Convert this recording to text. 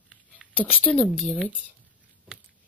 Так что нам делать?